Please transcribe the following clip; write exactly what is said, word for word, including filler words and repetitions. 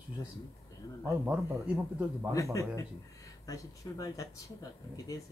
주셨습니다. 아유, 말은 바로 이번 삐도 말은 바로 해야지. 사실 출발 자체가 그렇게 돼서.